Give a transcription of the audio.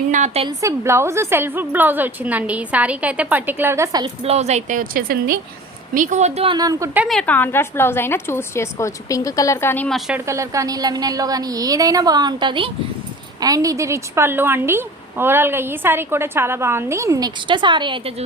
నాకు తెలిసి blouse self blouse వచ్చిందండి. ఈ శారీకి అయితే పర్టికులర్గా సెల్ఫ్ బ్లౌజ్ అయితే వచ్చేసింది. మీకు వద్దు అని అనుకుంటే మీరు కాంట్రాస్ట్ బ్లౌజ్ అయినా చూస్ చేసుకోవచ్చు. పింక్ కలర్ కానీ, మస్టర్డ్ కలర్ కానీ, లెమన్ ఎల్లో కానీ ఏదైనా బాగుంటుంది. అండ్ ఇది రిచ్ పళ్ళు అండి. ఓవరాల్గా ఈ శారీ కూడా చాలా బాగుంది. నెక్స్ట్ శారీ అయితే.